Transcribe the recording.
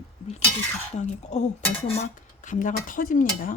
물기도 적당히, 벌써 막 감자가 터집니다.